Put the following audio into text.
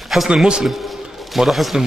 حصن المسلم، ما ده حصن.